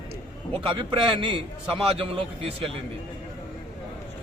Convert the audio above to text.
ఒక అభిప్రాయాన్ని సమాజంలోకి తీసుకెళ్ళింది.